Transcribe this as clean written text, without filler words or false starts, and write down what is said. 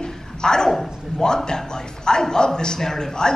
I don't want that life. I love this narrative. I